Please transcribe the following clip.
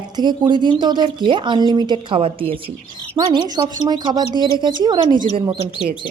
1 থেকে 20 দিন তো ওদেরকে আনলিমিটেড খাবার দিয়েছি, মানে সব সময় খাবার দিয়ে রেখেছি, ওরা নিজেদের মতন খেয়েছে।